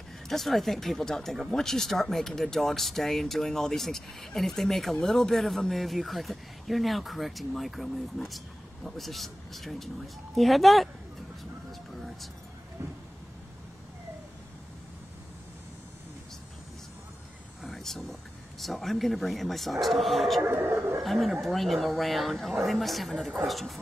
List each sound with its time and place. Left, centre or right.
0.3 s speech: centre
17.6 s a sound: centre
18.6 s speech: centre
20.4 s speech: right
21.0 s speech: centre